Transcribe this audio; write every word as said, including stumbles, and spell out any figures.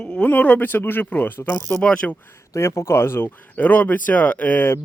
Воно робиться дуже просто. Там хто бачив, то я показував. Робиться е,